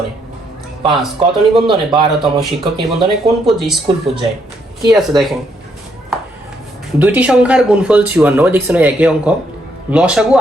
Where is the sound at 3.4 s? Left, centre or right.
Centre.